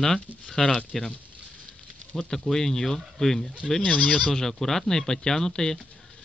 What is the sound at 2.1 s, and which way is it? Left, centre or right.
A man's voice, centre.